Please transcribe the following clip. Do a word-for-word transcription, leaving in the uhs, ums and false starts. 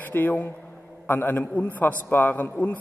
Auferstehung an einem unfassbaren,